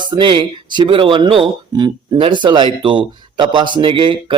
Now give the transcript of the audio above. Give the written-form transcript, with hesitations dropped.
ಶಿಬಿರವನ್ನು ನಡೆಸಲಾಯಿತು. ತಪಾಸಣೆಗೆ.